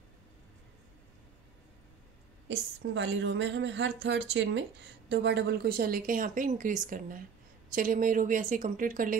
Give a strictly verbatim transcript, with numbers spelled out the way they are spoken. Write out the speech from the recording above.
इस वाली रो में हमें हर थर्ड चेन में दो बार डबल क्रोशिया लेके यहाँ पे इंक्रीज करना है। चलिए मैं ये रो भी ऐसे ही कंप्लीट कर लेती।